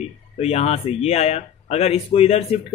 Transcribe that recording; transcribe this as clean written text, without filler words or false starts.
तो यहाँ से ये आया। अगर इसको इधर शिफ्ट।